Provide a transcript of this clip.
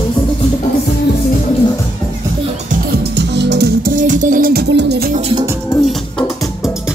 Yo te adelante por la derecha.